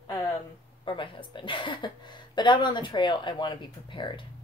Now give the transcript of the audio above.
Or my husband. But out on the trail, I want to be prepared.